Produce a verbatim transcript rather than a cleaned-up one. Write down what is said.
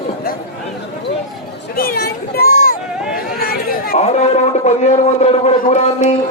ఆరవ రౌండ్ పదిహేను వందల అడుగుల దూరాన్ని.